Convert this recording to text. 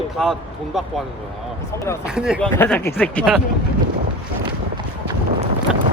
다 돈 받고 하는 거야. 가자 개새끼야.